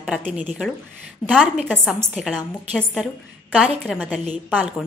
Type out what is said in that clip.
ಪ್ರತಿನಿಧಿಗಳು, ಧಾರ್ಮಿಕ ಸಂಸ್ಥೆಗಳ ಮುಖ್ಯಸ್ಥರು ಕಾರ್ಯಕ್ರಮದಲ್ಲಿ ಪಾಲ್ಗೊಂಡರು.